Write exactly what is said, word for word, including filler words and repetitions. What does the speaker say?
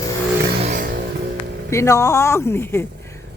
พี่น้องนี่